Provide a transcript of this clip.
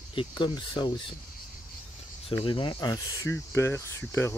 Et comme ça aussi. C'est vraiment un super, super.